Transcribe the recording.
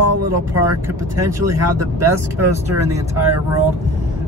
Little park could potentially have the best coaster in the entire world.